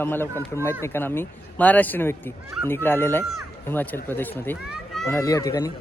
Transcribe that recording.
आम्हाला कन्फर्म माहीत नाही, कारण आम्ही महाराष्ट्रीयन व्यक्ती आणि इकडे आलेला आहे हिमाचल प्रदेशमध्ये मनाली या ठिकाणी.